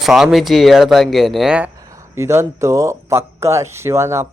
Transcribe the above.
ಸ್ವಾಮೀಜಿ ಹೇಳ್ದಂಗೆನೆ ಇದಂತೂ ಪಕ್ಕ ಶಿವನ.